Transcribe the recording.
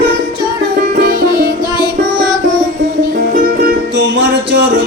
চরণ নিয়ে গাইবো আগমনী। তোমার চরণ।